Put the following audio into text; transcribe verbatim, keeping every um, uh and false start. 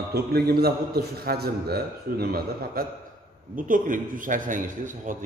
To'kligimiz ham xuddi shu hajmda, shu nimada, faqat bu toklik uch yuz sakson ga ishlaydi, soat.